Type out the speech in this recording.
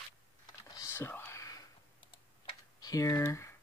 So, here.